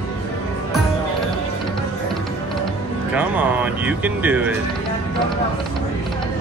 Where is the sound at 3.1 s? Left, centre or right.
Centre.